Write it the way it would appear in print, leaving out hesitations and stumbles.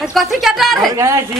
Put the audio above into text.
कथी के डर है?